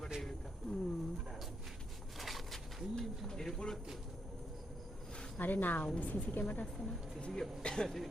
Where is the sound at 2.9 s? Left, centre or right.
Centre.